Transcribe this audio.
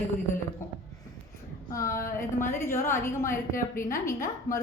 அறிகுறிகள் இருக்கும். இது மாதிரி ஜுரம் அதிகமாக இருக்குது அப்படின்னா நீங்கள்.